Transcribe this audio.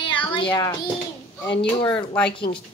I like green. And you were liking